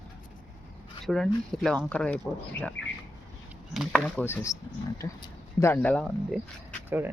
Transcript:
చూడండి, ఇట్లా వంకరగా అయిపోతుంది ఇలా, అందుకనే కోసేస్తుంది అన్నమాట. దండలా ఉంది చూడండి.